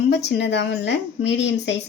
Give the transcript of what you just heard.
ரொம்ப சின்னதாகவும் இல்லை, medium size.